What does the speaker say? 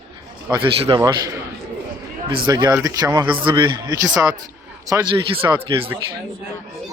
Ateşi de var. Biz de geldik ama hızlı bir 2 saat, sadece 2 saat gezdik.